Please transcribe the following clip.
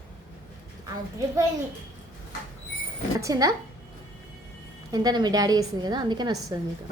అదిరిపోయింది. నచ్చిందా? ఎంతైనా మీ డాడీ చేసింది కదా, అందుకని వస్తుంది మీకు.